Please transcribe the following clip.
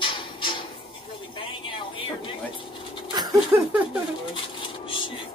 Really bang out here, nigga. Shit.